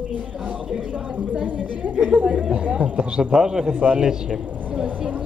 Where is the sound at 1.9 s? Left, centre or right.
Right.